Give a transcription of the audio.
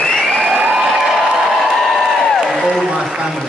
And all my family.